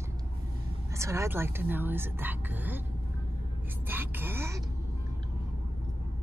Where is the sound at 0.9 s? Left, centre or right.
Centre.